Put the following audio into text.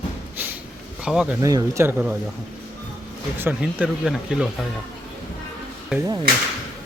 ખાવા કે નહીં, વિચાર કરવા જો. 170 રૂપિયાના કિલો થાય.